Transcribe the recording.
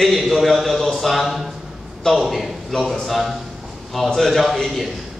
点坐标叫做3，逗点 log 3，好，这个叫 A 点。